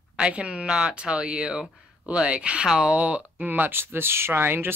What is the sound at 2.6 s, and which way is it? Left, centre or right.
Speech, centre.